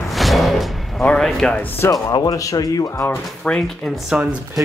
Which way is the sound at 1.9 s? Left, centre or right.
Left.